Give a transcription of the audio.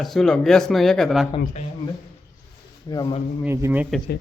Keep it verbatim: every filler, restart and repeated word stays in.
ચૂલો ગેસનો એક જ રાખવાનો છે અહીંયા અંદર. જો અમારી મમ્મી હજી મેકે છે.